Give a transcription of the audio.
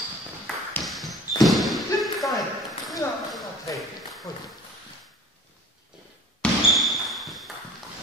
Left side. Hoi.